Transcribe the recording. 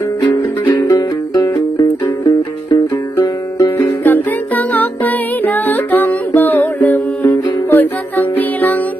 Căm then thăng ốc pay nơ căm bầu lưm, hồi xuân thăng pi lăng.